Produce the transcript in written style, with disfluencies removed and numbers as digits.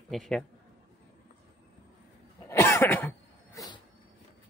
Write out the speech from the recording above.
Ni siya.